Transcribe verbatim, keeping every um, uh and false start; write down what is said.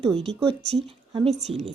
তৈরি করছি আমি চিলি।